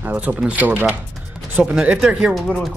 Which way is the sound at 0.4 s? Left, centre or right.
Right.